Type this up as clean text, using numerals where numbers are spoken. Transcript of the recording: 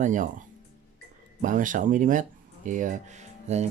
Là nhỏ, 36 mm. Thì.